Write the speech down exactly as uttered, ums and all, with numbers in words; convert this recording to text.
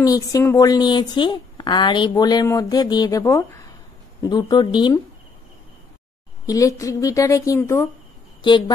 Mixing bowl নিয়েছি, আর এই বোলের মধ্যে দিয়ে দেব দুটো ডিম। ইলেকট্রিক বিটারে কিন্তু কেক।